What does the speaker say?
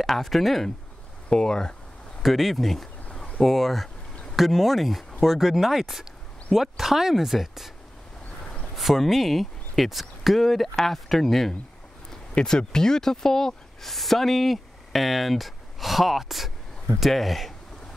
Afternoon, or good evening, or good morning, or good night. What time is it? For me, it's good afternoon. It's a beautiful, sunny, and hot day.